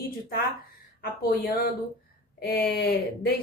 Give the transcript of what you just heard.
Tá? Apoiando,